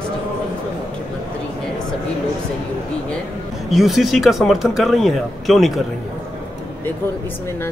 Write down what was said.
मुख्यमंत्री हैं, सभी लोग सहयोगी हैं। यूसीसी का समर्थन कर रही हैं आप, क्यों नहीं कर रही हैं? देखो, इसमें ना।